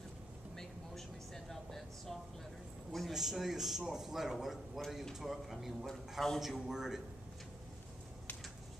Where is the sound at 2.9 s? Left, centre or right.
Centre.